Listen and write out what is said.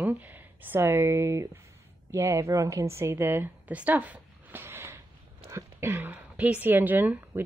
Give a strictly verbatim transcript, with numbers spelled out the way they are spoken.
So yeah, everyone can see the, the stuff. P C Engine, we